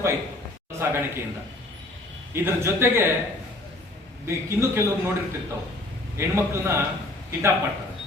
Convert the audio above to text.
ಆಯ್ತು ಸಾಗಾಣಿಕೆಯಿಂದ. ಇದರ ಜೊತೆಗೆ ಇನ್ನು ಕೆಲವರು ನೋಡಿರ್ತಿರ್ತಾವ, ಹೆಣ್ಮಕ್ಳನ್ನ ಕಿಡ್ನಾಪ್ ಮಾಡ್ತಾರೆ.